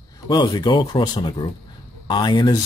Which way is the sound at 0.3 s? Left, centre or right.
Centre.